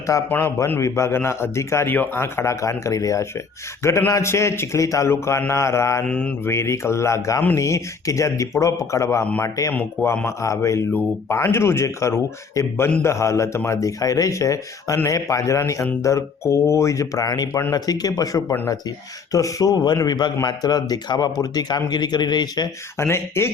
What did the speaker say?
છતાં પણ વન વિભાગના અધિકારીઓ આંખ આડા કાન કરી રહ્યા છે. ઘટના છે ચીખલી તાલુકાના રાનવેરી કલ્લા ગામની, કે જ્યાં દીપડો પકડવા માટે મૂકવામાં આવેલું પાંજરું જે ખરું એ બંધ હાલતમાં દેખાઈ રહી છે અને પાંજરાની અંદર કોઈ જ પ્રાણી પણ નથી કે પશુ પણ નથી. તો શું વન વિભાગ માત્ર દેખાવા પૂરતી કામગીરી કરી રહી છે? અને એક